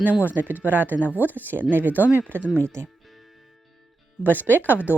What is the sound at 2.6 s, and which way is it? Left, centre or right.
Speech, right.